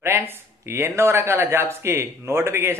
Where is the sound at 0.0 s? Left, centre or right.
Right.